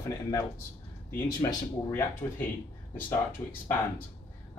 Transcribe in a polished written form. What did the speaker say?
And it melts. The intumescent will react with heat and start to expand.